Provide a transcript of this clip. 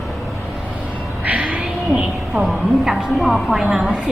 ให้สมกับที่รอคอยมาว่า